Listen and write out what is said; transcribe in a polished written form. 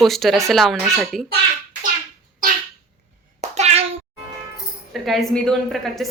Poster असं लावण्यासाठी. तर गाईज, मी दोन प्रकारचे.